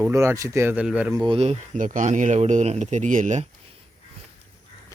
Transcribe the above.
உள்ளூராட்சி தேர்தல் வரும்போது இந்த காணிகளை விடுவதுன்னு தெரியலை.